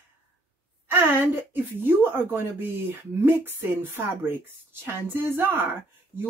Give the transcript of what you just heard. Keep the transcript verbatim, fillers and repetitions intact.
And if you are going to be mixing fabrics, chances are you